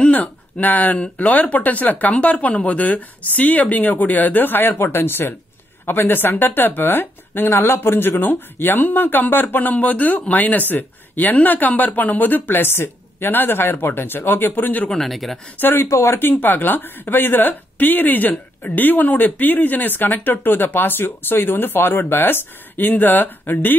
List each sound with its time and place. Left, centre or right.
0.0 s a sound: left
1.0 s speech: left
14.9 s speech: centre
15.5 s speech: left